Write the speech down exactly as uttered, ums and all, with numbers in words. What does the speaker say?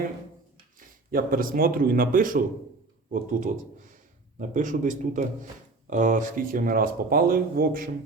Я пересмотрю і напишу, от тут от, напишу десь тут, е, скільки ми раз попали в общем.